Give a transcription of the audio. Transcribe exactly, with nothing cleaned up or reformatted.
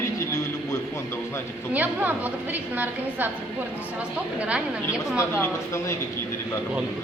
Берите лю- любой фонд, да узнайте, кто Ни одна благотворительная организация в городе Севастополе раненым не Или подставные, или помогала. Подставные какие-то ребята.